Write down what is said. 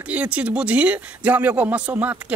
ई चीज बुझी जे हम एगो मसोमात के।